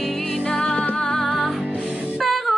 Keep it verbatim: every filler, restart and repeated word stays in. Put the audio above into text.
Na. Pero